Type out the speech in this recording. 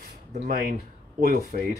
The main oil feed.